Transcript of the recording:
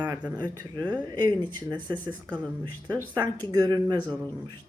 Ötürü evin içinde sessiz kalınmıştır. Sanki görünmez olunmuştur.